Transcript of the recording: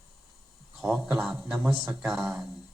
ขอกราบนมัสการ